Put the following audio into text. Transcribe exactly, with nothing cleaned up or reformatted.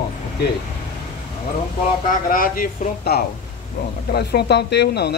Ok. Agora vamos colocar a grade frontal. Pronto, a grade frontal não tem erro não, né?